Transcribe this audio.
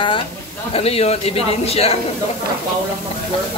Ano yun? Ebidensya.